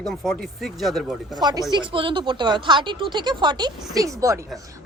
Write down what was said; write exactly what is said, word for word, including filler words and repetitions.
একদম forty six যাদের body. Forty six পর্যন্ত পড়তে পারবে, থার্টি টু থেকে forty six body. হ্যাঁ।